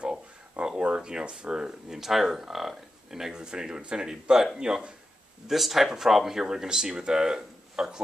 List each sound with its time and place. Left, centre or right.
0.6 s speech: right
2.0 s speech: centre
5.5 s speech: centre